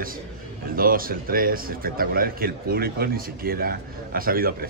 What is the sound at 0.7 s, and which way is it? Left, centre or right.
A man's voice, right.